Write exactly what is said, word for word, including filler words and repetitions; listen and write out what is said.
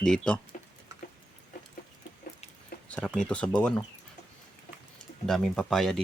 Dito. Sarap nito sa bawan, no. Daming papaya dito.